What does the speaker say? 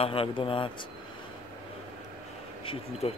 McDonald's. És itt mutatja.